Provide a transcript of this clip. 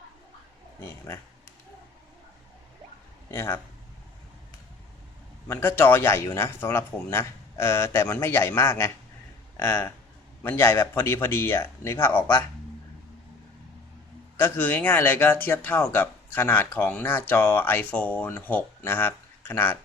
นี่เห็นไหม เนี่ยครับ มันก็จอใหญ่อยู่นะสำหรับผมนะ เออแต่มันไม่ใหญ่มากไง เออมันใหญ่แบบพอดีพอดีอ่ะนึกภาพออกปะ ก็คือง่ายๆเลยก็เทียบเท่ากับขนาดของหน้าจอ iPhone 6 นะครับ ขนาด